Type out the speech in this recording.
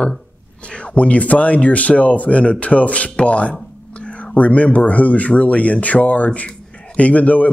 When you find yourself in a tough spot, remember who's really in charge. Even though it